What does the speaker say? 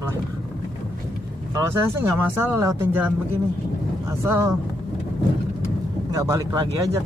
Lah. Kalau saya sih nggak masalah lewatin jalan begini, asal nggak balik lagi aja.